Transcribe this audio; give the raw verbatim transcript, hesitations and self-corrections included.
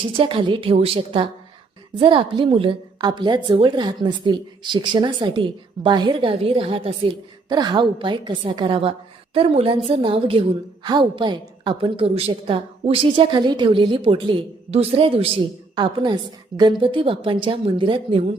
उशीच्या खाली ठेवू शकता. जर आपली मुलं आपल्या जवळ राहत नसतील, शिक्षणासाठी बाहेर गावी राहत असेल तर हा उपाय कसा करावा? तर मुलांचं नाव घेऊन हा उपाय आपण करू शकता. उशीच्या खाली ठेवलेली पोटली दुसऱ्या दिवशी आपणास गणपती बाप्पांच्या मंदिरात नेऊन.